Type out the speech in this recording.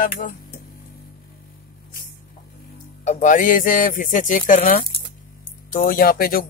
अब बारी इसे फिर से चेक करना, तो यहाँ पे जो।